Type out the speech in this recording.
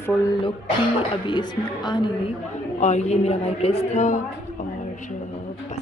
Full look थी, अभी इसमें आ नहीं रही। और ये मेरा वाइट ड्रेस था और बस।